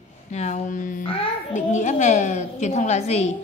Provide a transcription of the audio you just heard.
Nào, định nghĩa về truyền thông là gì?